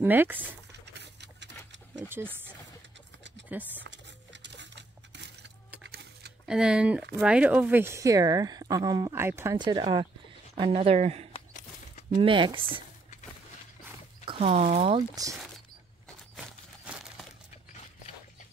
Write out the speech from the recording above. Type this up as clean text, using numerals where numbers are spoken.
Mix, which is this. And then right over here, I planted another mix called